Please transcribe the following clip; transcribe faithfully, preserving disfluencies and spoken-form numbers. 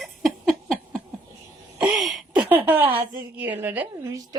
তোর হাসির কি হলো রে মিষ্টু?